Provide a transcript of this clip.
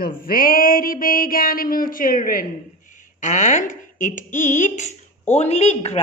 A very big animal, children, and it eats only grass.